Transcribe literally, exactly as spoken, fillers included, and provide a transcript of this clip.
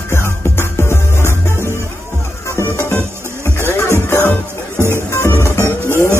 Good to go.